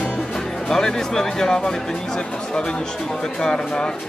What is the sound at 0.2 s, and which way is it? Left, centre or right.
Speech, centre.